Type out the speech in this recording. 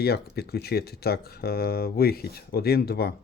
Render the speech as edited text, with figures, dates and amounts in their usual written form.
Як підключити? Так, вихід 1, 2.